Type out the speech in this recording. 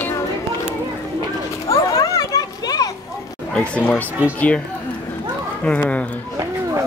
Oh, I got this. Makes it more spookier.